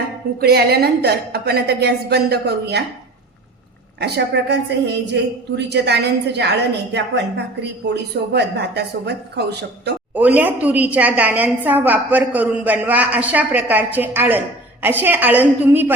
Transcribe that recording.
उकळी आल्यानंतर आपण आता गॅस बंद करूया. अशा प्रकारचं हे जे तुरीच्या दाण्यांचं जे आळण आहे ते आपण भाकरी पोळीसोबत, भातासोबत खाऊ शकतो. ओल्या तुरीच्या दाण्यांचा वापर करून बनवा अशा प्रकारचे आळण. असे आळण तुम्ही.